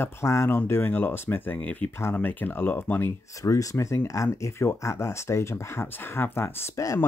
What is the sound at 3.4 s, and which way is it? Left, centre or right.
Speech, left.